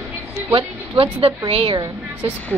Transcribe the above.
What's the prayer sa school?